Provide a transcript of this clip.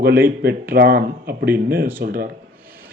புகழை பெற்றான் அப்படின்னு சொல்கிறார்.